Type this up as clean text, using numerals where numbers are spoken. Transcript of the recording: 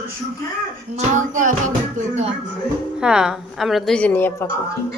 হ্যাঁ, আমরা দুইজনই আপা।